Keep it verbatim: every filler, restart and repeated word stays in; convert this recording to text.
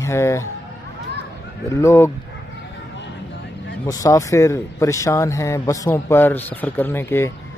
है। लोग मुसाफिर परेशान हैं बसों पर सफ़र करने के।